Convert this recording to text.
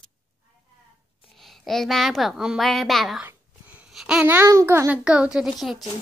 There's my problem, And I'm gonna go to the kitchen.